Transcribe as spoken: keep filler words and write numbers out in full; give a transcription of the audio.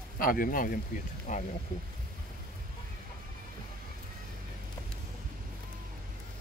N-avem, n-avem puiet. Avem cu.